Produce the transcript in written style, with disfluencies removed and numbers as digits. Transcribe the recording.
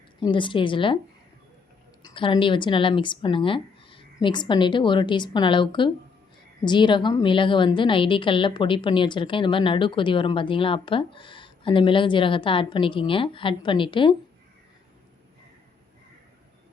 இந்த ஸ்டேஜில் கரண்டியை வச்சு நல்லா மிக்ஸ் பண்ணுங்கள். மிக்ஸ் பண்ணிவிட்டு ஒரு டீஸ்பூன் அளவுக்கு ஜீரகம் மிளகு வந்து நான் இடிக்கல்லில் பொடி பண்ணி வச்சுருக்கேன். இந்த மாதிரி நடு கொதி வரும் பார்த்தீங்களா, அப்போ அந்த மிளகு ஜீரகத்தை ஆட் பண்ணிக்கிங்க. ஆட் பண்ணிவிட்டு.